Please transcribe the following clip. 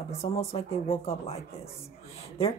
It's almost like they woke up like this. They're